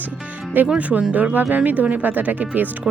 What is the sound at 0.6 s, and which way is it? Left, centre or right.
Speech, right.